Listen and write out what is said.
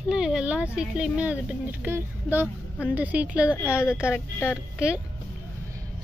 இல்லை, எல்லா சீட்லேயுமே அது பிரிஞ்சிருக்கு. இதோ அந்த சீட்டில் அது கரெக்டாக இருக்குது.